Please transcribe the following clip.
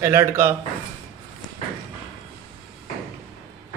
Alert का।